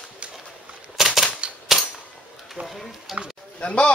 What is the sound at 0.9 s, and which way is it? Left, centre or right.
Typewriter, centre.